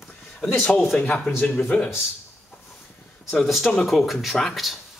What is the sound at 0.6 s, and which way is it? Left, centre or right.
Speech, centre.